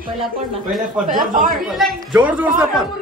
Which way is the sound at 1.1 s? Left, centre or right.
Right.